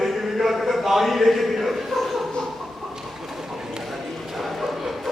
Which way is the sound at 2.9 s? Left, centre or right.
Centre.